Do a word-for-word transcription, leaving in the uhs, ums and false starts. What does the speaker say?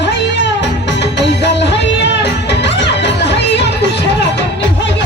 হইয়া, এই জাল হইয়া, জাল হইয়া তুষার।